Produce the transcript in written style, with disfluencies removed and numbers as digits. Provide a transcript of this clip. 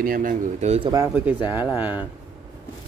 Em đang gửi tới các bác với cái giá là.